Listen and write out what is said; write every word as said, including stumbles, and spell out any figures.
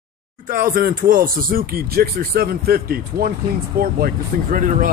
two thousand twelve Suzuki Gixxer seven fifty. It's one clean sport bike. This thing's ready to ride.